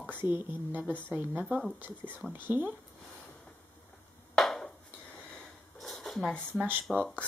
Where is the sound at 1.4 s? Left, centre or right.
Centre.